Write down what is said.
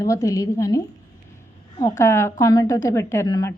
తెలియదు కానీ ఒక కామెంట్ అయితే పెట్టారనమాట.